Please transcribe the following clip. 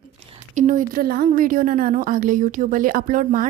ಇನ್ನು ಇದರ ಲಾಂಗ್ ವಿಡಿಯೋನ ನಾನು ಆಗಲೇ ಯೂಟ್ಯೂಬಲ್ಲಿ ಅಪ್ಲೋಡ್ ಮಾಡಿ.